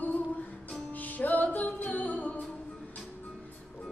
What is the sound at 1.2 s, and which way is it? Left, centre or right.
Music, left.